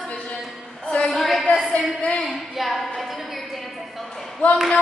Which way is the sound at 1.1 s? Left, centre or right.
Centre.